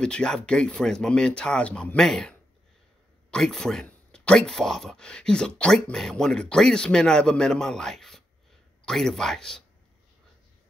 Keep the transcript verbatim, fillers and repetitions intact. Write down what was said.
It to you. I have great friends. My man Taj, my man. Great friend. Great father. He's a great man. One of the greatest men I ever met in my life. Great advice.